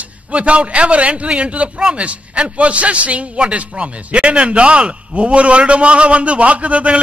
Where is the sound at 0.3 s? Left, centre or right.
Right.